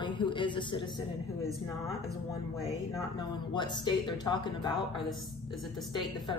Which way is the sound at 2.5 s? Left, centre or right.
Centre.